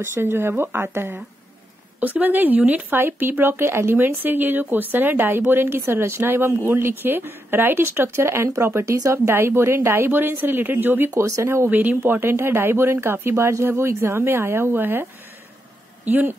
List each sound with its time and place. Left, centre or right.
0.0 s speech: right
11.1 s speech: right
16.1 s speech: right